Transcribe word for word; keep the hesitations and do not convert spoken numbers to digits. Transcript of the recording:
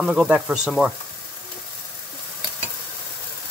I'm gonna go back for some more.